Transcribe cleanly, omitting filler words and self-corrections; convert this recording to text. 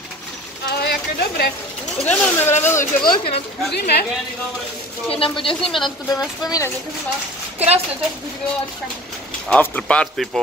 Ale jaké dobre. Za máme vraveli, že v lete na v zime, keď nám bude zima, na to budeme spomínať, aké sme mali krásne časy s grilovačkami. After party po.